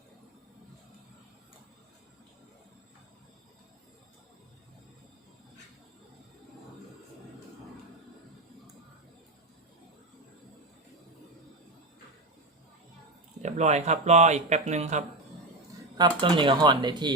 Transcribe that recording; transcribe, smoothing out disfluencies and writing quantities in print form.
เรียบร้อยครับ รออีกแป๊บหนึ่งครับ ครับ ตอนนี้ก็ฮ้อนได้ที่